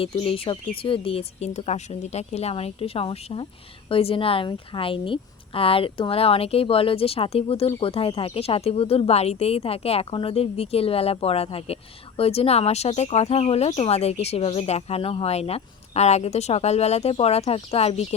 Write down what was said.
তেঁতুল এইসব কিছুও দিয়েছে, কিন্তু কাসুন্দিটা খেলে আমার একটু সমস্যা হয়, ওই জন্য আর আমি খাইনি। আর তোমরা অনেকেই বলো যে সাথী পুতুল কোথায় থাকে। সাথী পুতুল বাড়িতেই থাকে, এখন ওদের বিকেলবেলা পড়া থাকে, ওই জন্য আমার সাথে কথা হলো, তোমাদেরকে সেভাবে দেখানো হয় না। আর আগে তো সকালবেলাতে পড়া থাকতো, আর বিকেল।